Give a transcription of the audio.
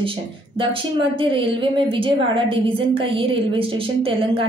दक्षिण मध्य रेलवे में विजयवाड़ा डिवीजन का ये रेलवे स्टेशन तेलंगाना।